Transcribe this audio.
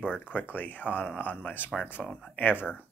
Quickly on my smartphone, ever.